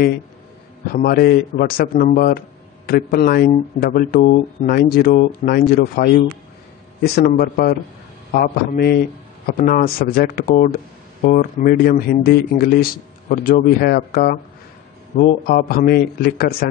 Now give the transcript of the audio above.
हमारे WhatsApp number 9992290905 इस number पर आप हमें अपना सब्जेक्ट कोड और मीडियम हिंदी, इंग्लिश और जो भी है आपका वो आप हमें लिखकर सेंड।